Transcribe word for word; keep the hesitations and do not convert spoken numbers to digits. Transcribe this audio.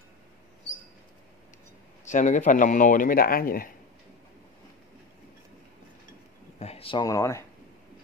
Xem đến cái phần lòng nồi nó mới đã anh chị này. Này, son của nó này.